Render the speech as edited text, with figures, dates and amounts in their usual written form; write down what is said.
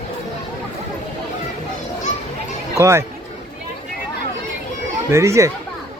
কয় বেরিয়েছে?